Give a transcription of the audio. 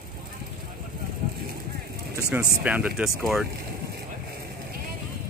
Just gonna spam the Discord.